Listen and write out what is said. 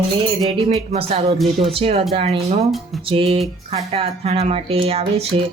મેં રેડીમેડ મસાલો જ લીધો છે અદાણીનો, જે ખાટા અથાણા માટે આવે છે.